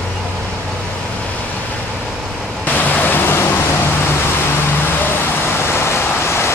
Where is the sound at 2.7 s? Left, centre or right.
Left.